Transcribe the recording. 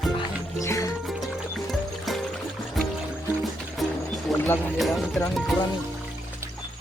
वल्ला झालेला मित्रांनो पुरा मी.